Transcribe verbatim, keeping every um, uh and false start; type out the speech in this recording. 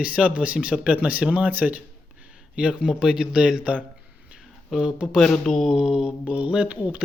два сімдесят п'ять на сімнадцять, як в мопеді Дельта. Е, Попереду L E D.